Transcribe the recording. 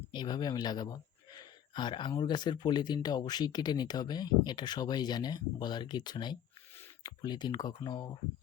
এইভাবে আমি লাগাবো। আর আঙুর গাছের পলিথিনটা অবশ্যই কেটে নিতে হবে, এটা সবাই জানে, বলার কিচ্ছু নাই। পলিথিন কখনো